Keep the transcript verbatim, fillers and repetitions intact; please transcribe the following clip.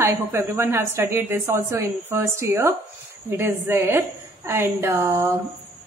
I hope everyone have studied this also in first year. It is there. And uh,